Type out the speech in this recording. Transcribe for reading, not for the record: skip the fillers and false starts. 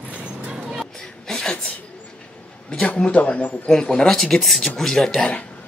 Naye kati bijja kumutawaanya kukonkona, lwaki geti sigigulira ddala?